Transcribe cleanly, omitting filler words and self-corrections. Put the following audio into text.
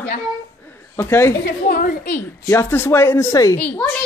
Yeah. Okay. Is it 4 hours each? You have to wait and see. Each.